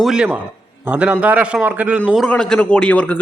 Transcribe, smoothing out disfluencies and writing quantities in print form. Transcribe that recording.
മൂല്യമാണ്. അതിന് അന്താരാഷ്ട്ര മാർക്കറ്റിൽ നൂറുകണക്കിന് കോടി ഇവർക്ക്.